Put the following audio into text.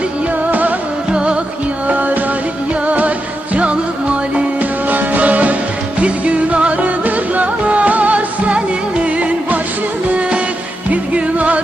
Yar, ah yar Ali yar, canım Ali yar. Bir gün ağrıdırlar senin başını, bir gün.